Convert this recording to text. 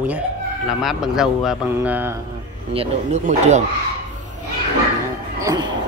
Nhé, làm mát bằng dầu và bằng nhiệt độ nước môi trường. Đấy.